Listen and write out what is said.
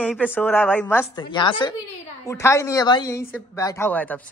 यहीं पे सो रहा है भाई मस्त, यहाँ से उठा ही नहीं है भाई, यहीं से बैठा हुआ है तब से।